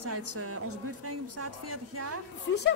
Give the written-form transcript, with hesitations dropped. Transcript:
Onze buurtvereniging bestaat 40 jaar. Proficiat.